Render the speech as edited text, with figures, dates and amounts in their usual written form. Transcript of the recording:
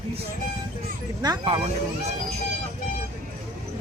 कितना? 500 rupees cash.